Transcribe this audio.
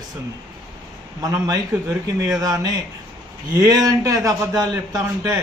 మన మైక్ దొరికింది కదా అని ఏదంటే అది అబద్ధాలు చెప్తా ఉంటే.